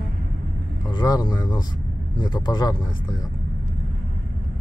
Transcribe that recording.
Пожарные у нас... Нет, то пожарные стоят.